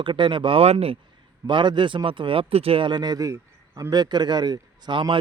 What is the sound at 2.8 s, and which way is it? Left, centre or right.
A man's voice, right.